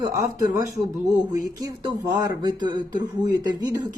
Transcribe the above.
Автор вашого блогу, який товар ви торгуєте, відгуки.